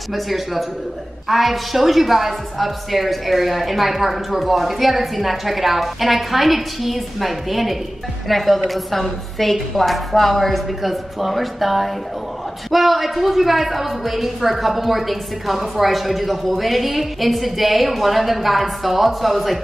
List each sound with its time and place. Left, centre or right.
0.1 s a woman's voice: centre